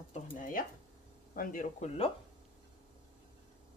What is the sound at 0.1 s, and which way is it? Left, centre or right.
Speech, left.